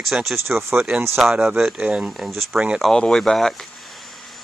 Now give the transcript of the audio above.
Inches to a foot inside of it, and just bring it all the way back.